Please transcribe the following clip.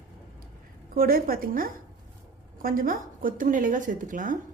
கூடவே பார்த்திங்கன்னா கொஞ்சமாக கொத்தமல்லி இலைகள் சேர்த்துக்கலாம்.